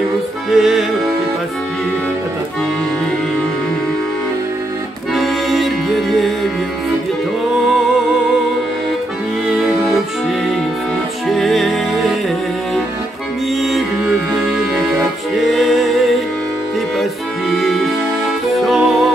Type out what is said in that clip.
Успел ты постичь этот миг. Мир деревьев, цветов, мир лучей свечей, мир любимых очей, ты постичь все.